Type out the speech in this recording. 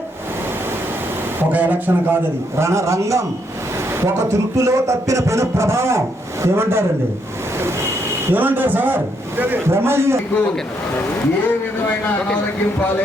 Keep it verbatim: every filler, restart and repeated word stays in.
ఒక ఎలక్షన్ కాదు అది, రణరంగం. ఒక త్రుటిలో తప్పిన పెను ప్రభావం. ఏమంటారండి? ఏమంటారు సార్ బ్రహ్మాజీ గారు? ఏ విధమైన అనారోగ్యం పాలే.